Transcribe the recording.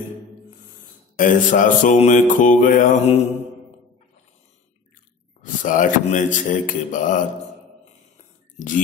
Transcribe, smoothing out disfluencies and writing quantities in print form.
एहसासों में खो गया हूँ। 60 में 6 के बाद।